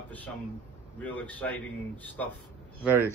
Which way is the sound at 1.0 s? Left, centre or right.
Centre.